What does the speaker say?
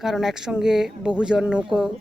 কারণ একসঙ্গে বহুজন নৌকো।